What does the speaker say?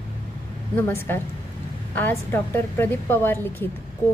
नमस्कार. आज डॉक्टर प्रदीप पवार लिखित.